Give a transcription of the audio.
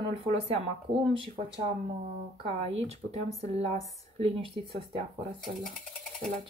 Nu-l foloseam acum și făceam ca aici, puteam să-l las liniștit să stea fără să-l.